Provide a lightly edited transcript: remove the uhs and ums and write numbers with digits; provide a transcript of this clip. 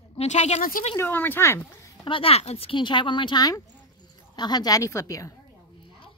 I'm gonna try again. Let's see if we can do it one more time. How about that? Can you try it one more time? I'll have Daddy flip you.